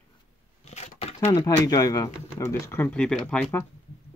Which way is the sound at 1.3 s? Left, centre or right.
Centre.